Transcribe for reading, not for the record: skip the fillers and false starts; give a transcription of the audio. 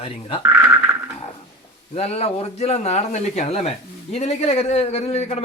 കാര്യങ്ങളാ. ഇതല്ല ഒറിജിനൽ നാടൻ നെല്ലിക്കയാണ് അല്ലേ മേ? ഈ നെല്ലിക്കല്ലേ കരിനെല്ലിക്കയുടെ?